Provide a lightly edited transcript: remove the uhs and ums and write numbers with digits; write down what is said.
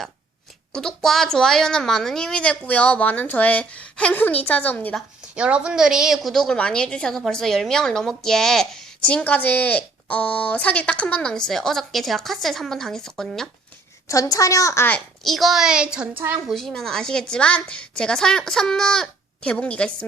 구독과 좋아요는 많은 힘이 되고요. 많은 저의 행운이 찾아옵니다. 여러분들이 구독을 많이 해주셔서 벌써 10명을 넘었기에 지금까지 사기를 딱 한 번 당했어요. 어저께 제가 카스에서 한 번 당했었거든요. 전 촬영, 이거의 전 촬영 보시면 아시겠지만 제가 선물 개봉기가 있습니다.